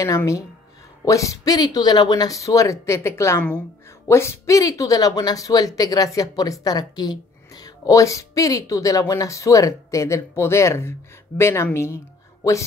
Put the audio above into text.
A mí. Oh espíritu de la buena suerte, te clamo. Oh espíritu de la buena suerte, gracias por estar aquí. Oh espíritu de la buena suerte, del poder, ven a mí. Oh.